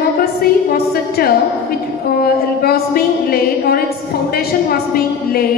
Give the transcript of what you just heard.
Democracy was a term which was being laid, or its foundation was being laid.